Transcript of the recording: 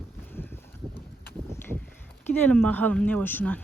Gidelim bakalım ne boşuna.